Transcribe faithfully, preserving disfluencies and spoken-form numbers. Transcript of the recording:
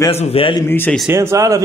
Tivesse o velho mil e seiscentos, ah,